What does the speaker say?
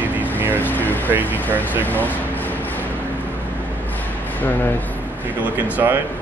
These mirrors too, crazy turn signals. Very nice. Take a look inside.